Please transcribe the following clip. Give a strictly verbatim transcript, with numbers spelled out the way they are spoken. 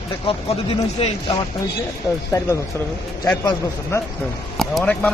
কতদিন হয়েছে এই টাওয়ারটা হয়েছে? চার পাঁচ বছর। চার পাঁচ বছর না? অনেক মানুষ।